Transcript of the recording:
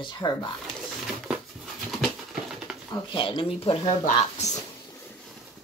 It's her box. Okay, let me put her box.